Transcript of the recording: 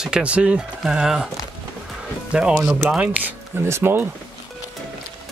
As you can see, there are no blinds in this model.